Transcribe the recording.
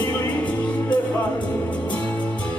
Stefan.